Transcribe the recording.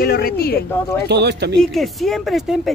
Que lo retiren. Todo esto, Todo esto también. Y que siempre estén.